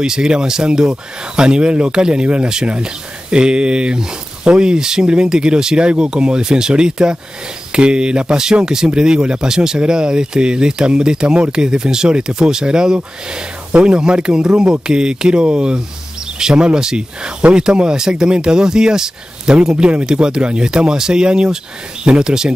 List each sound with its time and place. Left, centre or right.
0.0 s speech: centre